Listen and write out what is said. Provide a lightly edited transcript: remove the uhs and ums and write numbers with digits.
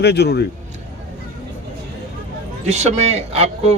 जरूरी। जिस समय आपको।